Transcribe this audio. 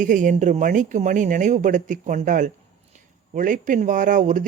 என்று மணிக்கு மணி நினைவுபடுத்திக் கொண்டால் உழைப்பின் வாரா உறுதி.